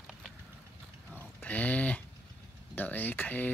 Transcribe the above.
Okay, the AK.